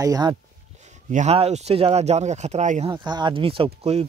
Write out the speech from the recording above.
यहाँ उससे ज़्यादा जान का खतरा है। यहाँ का आदमी सब कोई।